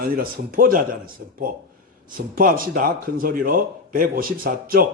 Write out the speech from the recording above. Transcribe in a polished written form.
아니라 선포자잖아요. 선포. 선포합시다. 큰 소리로 154쪽.